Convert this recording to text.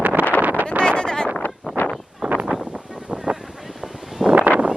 Doon tayo dadaan.